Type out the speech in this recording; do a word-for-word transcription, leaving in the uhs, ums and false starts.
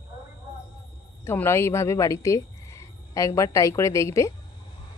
তোমরাও এইভাবে বাড়িতে একবার ট্রাই করে দেখবে।